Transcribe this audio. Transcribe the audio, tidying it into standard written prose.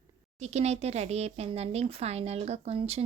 Chicken అయితే ready అయిపోయిందండి. ఇంక ఫైనల్గా కొంచెం.